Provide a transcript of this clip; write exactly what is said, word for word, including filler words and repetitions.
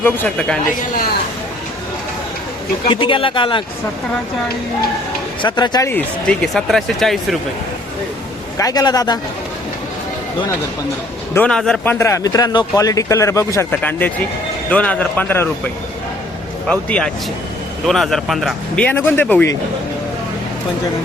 बघू शकता कांदे. किती गेला काला? सतरा चाळीस. सतरा चाळीस. ठीक आहे, सतराशे चाळीस रुपये. काय गेला दादा? दोन हजार पंधरा. दोन हजार पंधरा. मित्रांनो, क्वालिटी, कलर बघू शकता कांद्याची. दोन हजार पंधरा रुपये पावती आजची, दोन हजार पंधरा. बियाणं कोणते भाऊ हे? पंचगंगा.